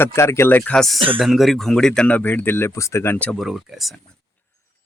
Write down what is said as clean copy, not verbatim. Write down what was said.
सत्कार केलाय, खास धनगरी घोंगडी त्यांना भेट दिली पुस्तकांच्या बरोबर, काय सांगा?